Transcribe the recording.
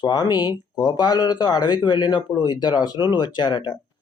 స్వామి గోపాలులతో అడవికి వెళ్ళినప్పుడు ఇద్దరు అసురులు వచ్చారట.